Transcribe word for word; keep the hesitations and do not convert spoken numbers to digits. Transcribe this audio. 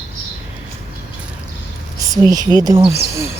В своїх відео.